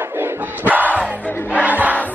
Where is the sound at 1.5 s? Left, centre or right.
Right.